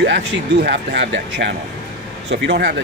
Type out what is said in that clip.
You actually do have to have that channel. So if you don't have that